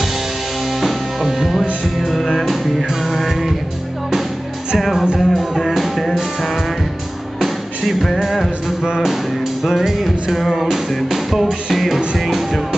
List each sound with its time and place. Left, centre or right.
0.7 s music: centre
4.7 s music: centre
5.0 s music: centre
5.4 s music: centre
7.3 s music: centre